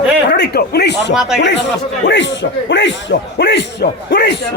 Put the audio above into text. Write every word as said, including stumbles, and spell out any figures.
আঠারো উনিশশো উনিশশো উনিশশো উনিশশো উনিশশো উনিশশো।